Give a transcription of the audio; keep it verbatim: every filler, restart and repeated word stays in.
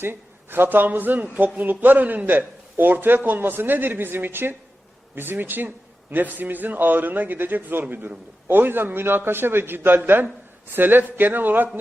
Hatamızın topluluklar önünde ortaya konması nedir bizim için? Bizim için nefsimizin ağırına gidecek zor bir durumdur. O yüzden münakaşa ve cidalden selef genel olarak